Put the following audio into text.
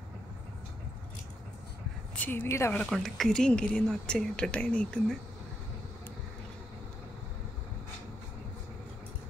ചെവിയുടെ അവിടെ കൊണ്ട് കിരിയും കിരിയെന്ന് ഒച്ച കേട്ടിട്ടാണ് എണീക്കുന്നത്.